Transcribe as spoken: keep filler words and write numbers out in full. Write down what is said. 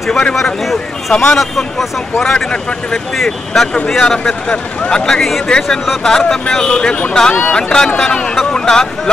చివరి వరకు సమానత్వం కోసం పోరాడినటువంటి వ్యక్తి డాక్టర్ బిఆర్ అంబేద్కర్. అట్లాగే ఈ దేశంలో తారతమ్యాలు లేకుండా, అంటరానితనం ఉండకుండా.